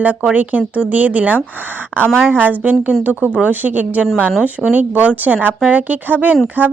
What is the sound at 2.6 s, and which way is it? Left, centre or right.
Speech, right.